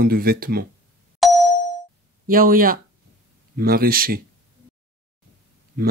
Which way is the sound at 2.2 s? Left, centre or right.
Right.